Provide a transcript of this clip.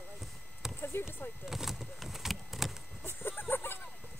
Because you're just like this.